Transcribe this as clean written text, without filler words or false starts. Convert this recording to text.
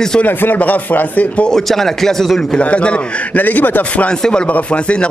So na fo nalobaka français mpo otyanga na classe ozolukela. Naleki bato ya français balobaka français.